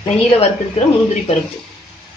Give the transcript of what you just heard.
நெய்யில் வறுத்துருக்கிற முந்திரி பருப்பு.